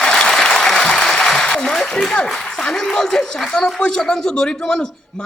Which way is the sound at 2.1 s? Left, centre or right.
Centre.